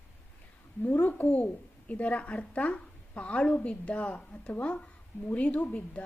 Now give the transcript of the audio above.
ಮುರುಕು ಇದರ ಅರ್ಥ ಪಾಳು ಬಿದ್ದ ಅಥವಾ ಮುರಿದು ಬಿದ್ದ.